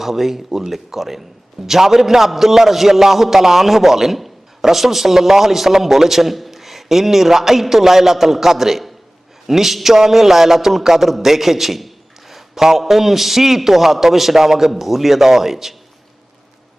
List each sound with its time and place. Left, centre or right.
0.0 s a man's voice: centre